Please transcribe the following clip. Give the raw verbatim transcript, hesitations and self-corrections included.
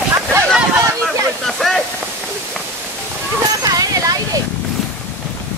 Que yo no quiero dar más vueltas, ¿eh? Es que se va a caer el aire.